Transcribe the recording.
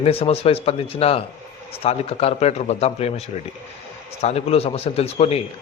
drainage సమస్యపై స్పందించిన స్థానిక కార్పొరేటర్ బద్దాం ప్రేమేశ్వరరెడ్డి స్థానికులు సమస్యను తెలుసుకొని